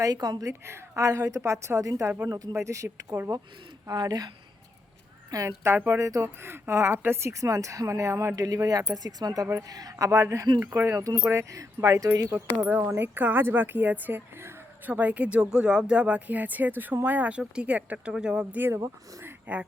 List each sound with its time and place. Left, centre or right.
0.0 s a woman's voice: right
0.4 s a woman's voice: right
2.5 s a woman's voice: right
3.8 s speech: right
5.3 s speech: right
5.7 s speech: right
6.0 s a woman's voice: right
6.2 s a woman's voice: right
8.4 s speech: right
10.1 s a woman's voice: right
10.8 s speech: right
11.0 s speech: right
12.3 s a woman's voice: right
18.5 s a woman's voice: right